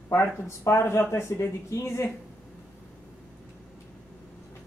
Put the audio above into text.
Quarto disparo, JSB de 15.